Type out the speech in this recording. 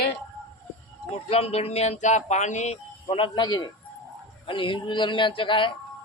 मुस्लिम धर्मियांचा पाणी तोंडात नाही घेणे आणि हिंदू धर्मियांचं काय?